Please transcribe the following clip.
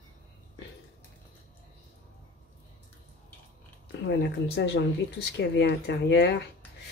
Voilà, comme ça, j'ai enlevé tout ce qu'il y avait à l'intérieur.